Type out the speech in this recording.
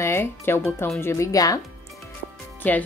Né, que é o botão de ligar, que a